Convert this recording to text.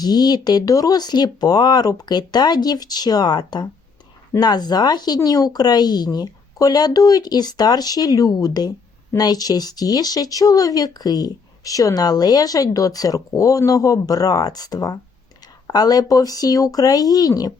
Діти, дорослі парубки та дівчата. На Західній Україні колядують і старші люди, найчастіше чоловіки, що належать до церковного братства. Але по всій Україні.